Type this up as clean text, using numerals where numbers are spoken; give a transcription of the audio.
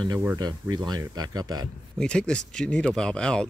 I know where to reline it back up at. When you take this needle valve out,